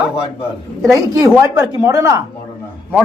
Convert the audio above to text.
White বার। এটা কি white বার কি মডেনা? মডার্না।